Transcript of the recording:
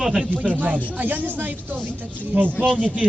Ви такі перед вами? понімаєте? А я не знаю, хто ви такі. Полковники.